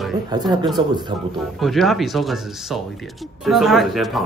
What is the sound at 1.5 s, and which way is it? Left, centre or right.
Speech, centre.